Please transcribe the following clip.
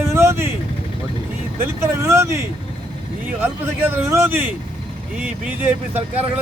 ವಿರೋಧಿ, ಈ ದಲಿತರ ವಿರೋಧಿ, ಈ ಅಲ್ಪಸಂಖ್ಯಾತರ ವಿರೋಧಿ ಈ ಬಿಜೆಪಿ ಸರ್ಕಾರಗಳ.